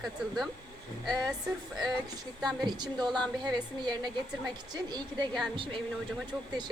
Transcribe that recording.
Katıldım. Sırf küçüklükten beri içimde olan bir hevesimi yerine getirmek için iyi ki de gelmişim. Emine hocama çok teşekkür.